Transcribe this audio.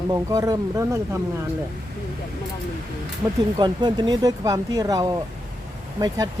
โมงก็เริ่มน่าจะทำงานเลย มาถึงก่อนเพื่อนทีนี้ด้วยความที่เรา ไม่ชัดเจ